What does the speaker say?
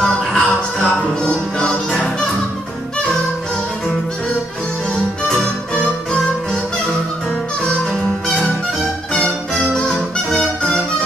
The housetop won't come down.